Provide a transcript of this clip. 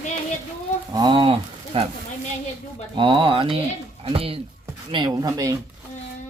แม่เฮ็ดอยู่ อ๋อครับ สมัยแม่เฮ็ดอยู่บัดนี้ อ๋อ อันนี้แม่ผมทำเอง เออ